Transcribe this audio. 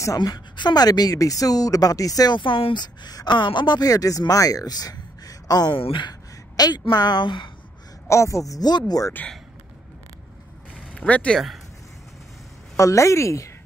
Somebody need to be sued about these cell phones. I'm up here at this Meijer's on 8 Mile off of Woodward. Right there. A lady.